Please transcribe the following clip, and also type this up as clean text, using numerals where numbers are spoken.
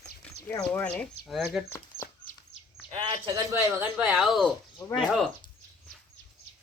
કે હોવા ને. હવે કે આ છગનભાઈ, મગનભાઈ, આવો. બેહો.